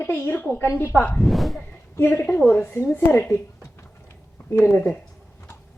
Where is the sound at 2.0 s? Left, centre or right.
Left.